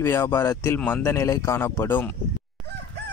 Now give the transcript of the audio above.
வியாபாரத்தில் மந்த நிலை காணப்படும்.